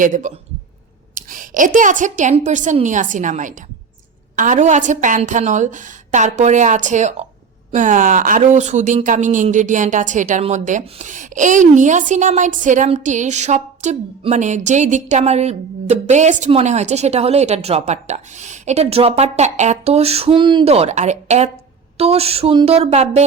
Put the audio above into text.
দেব। এতে আছে 10% নিয়াসিনামাইড, আরও আছে প্যান্থানল, তারপরে আছে আরও soothing coming ingredient আছে এটার মধ্যে। এই নিয়াসিনামাইড সেরামটির সবচেয়ে মানে যেই দিকটা আমার the best মনে হয়েছে সেটা হলো এটা ড্রপারটা। এটা ড্রপারটা এত সুন্দর আর এত সুন্দরভাবে।